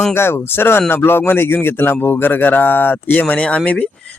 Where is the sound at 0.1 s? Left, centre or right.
Left.